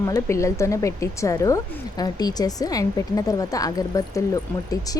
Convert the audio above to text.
పిల్లలతోనే పెట్టించారు teachers. And పెట్టిన తర్వాత అగరబత్తులు ముట్టించి.